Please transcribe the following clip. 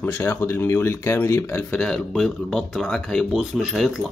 مش هياخد الميول الكامل، يبقى الفراخ البيض البط معاك هيبوظ مش هيطلع.